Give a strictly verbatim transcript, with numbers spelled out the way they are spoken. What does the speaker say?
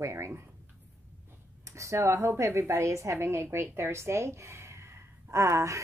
Wearing. So I hope everybody is having a great Thursday. Uh,